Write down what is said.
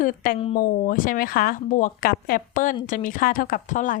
คือแตงโมใช่ไหมคะ บวกกับแอปเปิลจะมีค่าเท่ากับเท่าไหร่